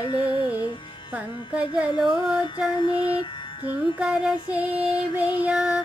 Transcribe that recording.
ಪಂಕಜಲೋಚನೆ ಕಿಂಕರ ಸೇವೆಯ.